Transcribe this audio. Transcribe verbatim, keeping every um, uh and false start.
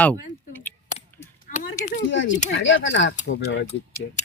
আমার কাছে। ছাড়িয়ে ফেলা কবে ওই দিককে।